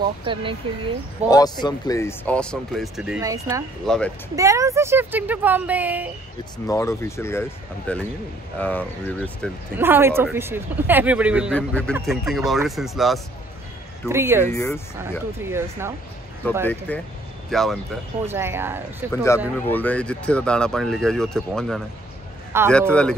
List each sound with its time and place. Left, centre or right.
0.0 s speech: centre
1.3 s speech: centre
3.8 s speech: centre
4.4 s speech: centre
6.7 s speech: centre
9.8 s speech: centre
14.4 s speech: centre
15.3 s speech: centre
16.4 s speech: centre
19.7 s speech: centre